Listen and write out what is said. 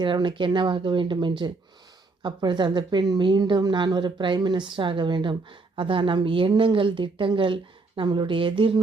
உனக்கு என்னவாக வேண்டும் என்று. அப்பொழுது அந்த பெண் மீண்டும், நான் ஒரு பிரைம் மினிஸ்டர் ஆக வேண்டும். அதான் நம் எண்ணங்கள், திட்டங்கள், நம்மளுடைய.